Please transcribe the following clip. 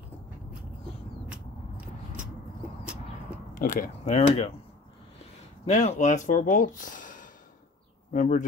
Okay, there we go. Now, last four bolts. Remember,